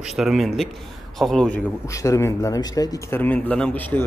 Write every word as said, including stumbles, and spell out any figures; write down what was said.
Uchta remenlik xohlovchiga bu uchta remen bilan ham ishlaydi, ikkita remen bilan ham bu ishlayveradi.